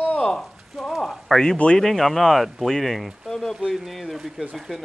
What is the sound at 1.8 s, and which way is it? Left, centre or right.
Speech, centre.